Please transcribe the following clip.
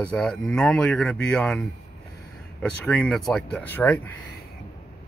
That normally you're going to be on a screen that's like this, right?